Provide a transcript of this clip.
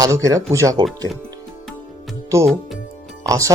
সাধকেরা পূজা করতেন। তো।